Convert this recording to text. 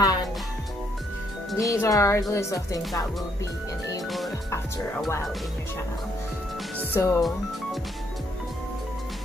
And these are the list of things that will be enabled after a while in your channel. So.